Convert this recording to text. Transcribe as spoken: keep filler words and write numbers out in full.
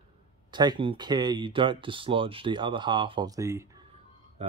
taking care you don't dislodge the other half of the